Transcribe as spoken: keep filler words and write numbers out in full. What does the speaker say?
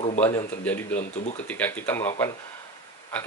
Perubahan yang terjadi dalam tubuh ketika kita melakukan.